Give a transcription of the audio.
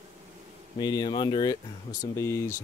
Medium under it with some bees.